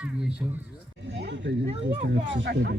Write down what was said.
Miesiąc. Tutaj została przeszkoda.